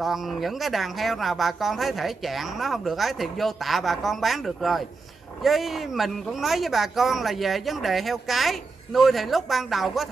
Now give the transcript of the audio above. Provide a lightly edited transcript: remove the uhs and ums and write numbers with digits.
Còn những cái đàn heo nào bà con thấy thể trạng nó không được ấy thì vô tạ bà con bán được rồi. Với mình cũng nói với bà con là về vấn đề heo cái nuôi thì lúc ban đầu có.